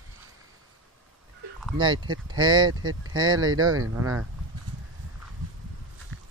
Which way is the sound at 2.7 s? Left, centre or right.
Right.